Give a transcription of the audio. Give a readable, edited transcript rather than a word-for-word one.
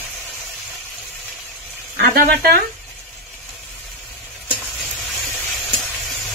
আদা বাটা।